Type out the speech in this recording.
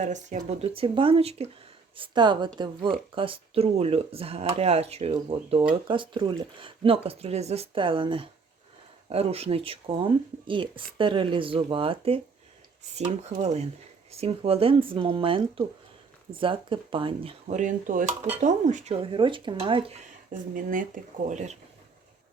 Зараз я буду ці баночки ставити в каструлю з гарячою водою. Дно каструлі застелене рушничком і стерилізувати 7 хвилин. 7 хвилин з моменту закипання. Орієнтуюсь по тому, що огірочки мають змінити колір.